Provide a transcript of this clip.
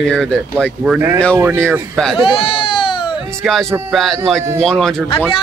Here that like we're nowhere near batting. These guys were batting like 100,